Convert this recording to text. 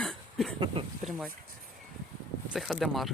Тримай. Це Хадемар.